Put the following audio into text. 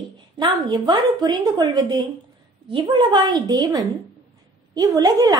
நாம் எவ்வாறு புரிந்து கொள்வது? இவ்வளவாய் தேவன் இவ்வுலகில்